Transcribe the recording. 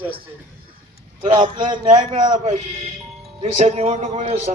असतील तर आपल्याला न्याय मिळाला पाहिजे. जसं निवडणुकीमध्ये.